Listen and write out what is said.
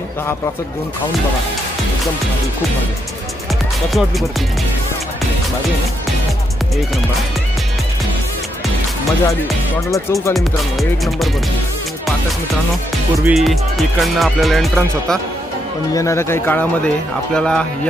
तर हा प्रसाद घेऊन खाऊन बघा, एकदम भारी, खूप भारी. कशी वाटली बर्फी? भारी आहे ना? एक नंबर, मजा आली, तोंडाला चव आली मित्रांनो, एक नंबर बर्फी. तुम्ही पाहताच मित्रांनो, पूर्वी इकडनं आपल्याला एंट्रन्स होता, पण येणाऱ्या काही काळामध्ये आपल्याला या.